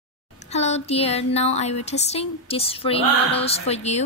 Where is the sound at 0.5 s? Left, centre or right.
Centre.